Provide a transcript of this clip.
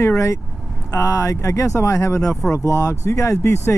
Any rate, I guess I might have enough for a vlog. So you guys be safe.